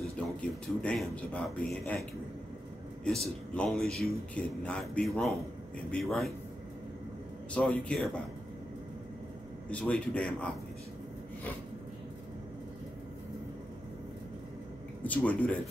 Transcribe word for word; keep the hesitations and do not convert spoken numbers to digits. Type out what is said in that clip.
Don't give two damns about being accurate. It's as long as you cannot be wrong and be right. That's all you care about. It's way too damn obvious. But you wouldn't do that.